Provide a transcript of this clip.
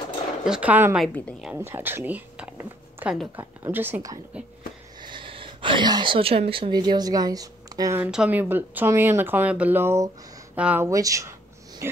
This kind of might be the end, actually. Kind of. I'm just saying kind of, okay? Yeah, so try to make some videos, guys. And tell me in the comment below which.